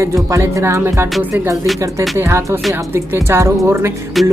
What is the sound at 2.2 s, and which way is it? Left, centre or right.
Music, right.